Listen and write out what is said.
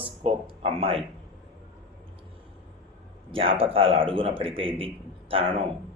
Scope అమ్మాయి జ్ఞాపకాల అడుగున పడిపోయింది. తనను.